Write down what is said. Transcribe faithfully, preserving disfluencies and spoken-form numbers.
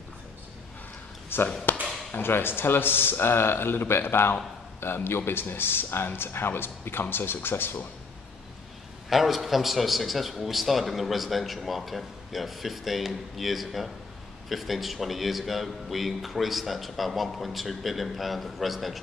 So, Andreas, tell us uh, a little bit about um, your business and how it's become so successful. How it's become so successful? Well, we started in the residential market, you know, fifteen years ago, fifteen to twenty years ago. We increased that to about one point two billion pounds of residential.